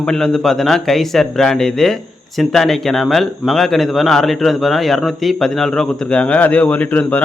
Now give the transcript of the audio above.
கம்பெனியில் வந்து பார்த்தோன்னா கைசர் பிராண்ட் இது சிந்தானிக் எனாமல் மகாகனி வந்து பார்த்தீங்கன்னா அரை லிட்டர் வந்து பார்த்தீங்கன்னா 214 ரூபா கொடுத்துருக்காங்க. அதே 1 லிட்டர் வந்து பார்த்தீங்கன்னா.